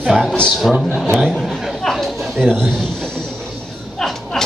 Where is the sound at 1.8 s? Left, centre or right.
Centre.